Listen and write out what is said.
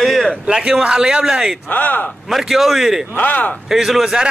Laakiin waxaa la yaab lahayd markii uu yidhi ra'iisul wasaare.